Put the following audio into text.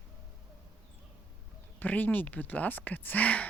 Прийміть, будь ласка, це.